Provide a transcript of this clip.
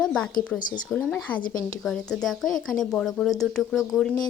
বাকি প্রসেসগুলো আমার হাজব্যান্ডই করে। তো দেখো এখানে বড় বড় দু টুকরো গুড় নিয়ে।